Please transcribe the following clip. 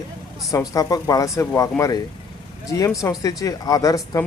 संस्थापक बाळासाहेब वाघमारे, GM संस्थेचे आधारस्तंभ.